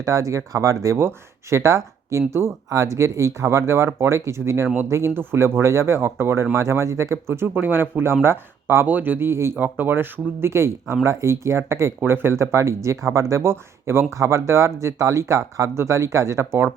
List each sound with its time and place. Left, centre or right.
0.0 s speech: right
7.5 s speech: right
9.6 s speech: right